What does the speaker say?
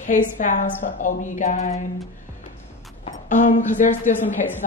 Case files for OB-GYN. Because there's still some cases.